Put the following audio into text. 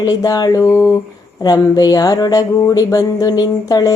ಹೇಳಿದಾಳು. ರಂಭೆಯಾರೊಡಗೂಡಿ ಬಂದು ನಿಂತಳೆ.